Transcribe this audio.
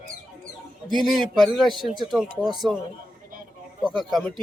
దీనిని పరిరక్షించటం కోసం ఒక కమిటీ.